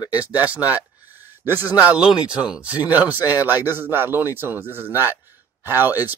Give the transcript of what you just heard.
This is not Looney Tunes. You know what I'm saying? Like, this is not Looney Tunes. This is not how it's